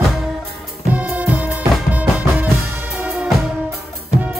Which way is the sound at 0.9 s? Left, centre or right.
Centre.